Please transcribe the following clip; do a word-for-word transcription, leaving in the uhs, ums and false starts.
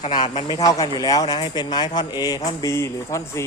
ขนาดมันไม่เท่ากันอยู่แล้วนะ ให้เป็นไม้ท่อน A ท่อน B หรือท่อน C.